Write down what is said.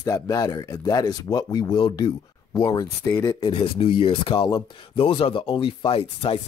That matter, and that is what we will do, Warren stated in his New Year's column. Those are the only fights Tyson